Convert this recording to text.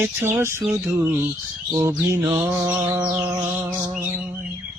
শুধু অভিনয়।